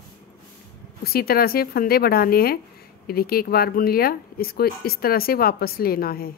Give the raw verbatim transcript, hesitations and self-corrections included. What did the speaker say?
उसी तरह से फंदे बढ़ाने हैं। ये देखिए एक बार बुन लिया, इसको इस तरह से वापस लेना है।